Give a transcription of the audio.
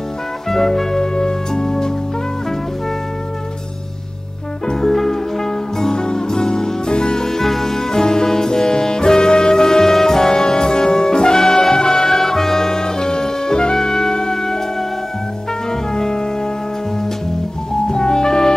(no speech)